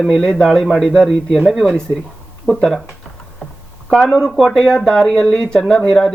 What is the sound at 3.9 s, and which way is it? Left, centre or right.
Speech, centre.